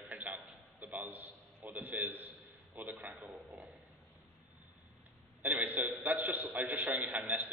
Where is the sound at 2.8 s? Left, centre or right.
Right.